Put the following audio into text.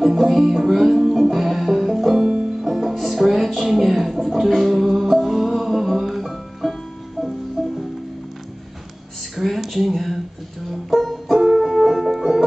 And we run back, scratching at the door, scratching at the door.